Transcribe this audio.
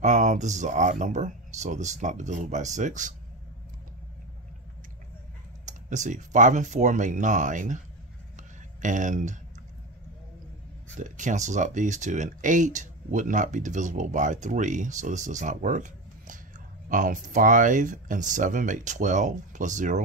This is an odd number, so this is not divisible by 6. Let's see, 5 and 4 make 9, and that cancels out these two, and 8 would not be divisible by 3, so this does not work. 5 and 7 make 12, plus 0.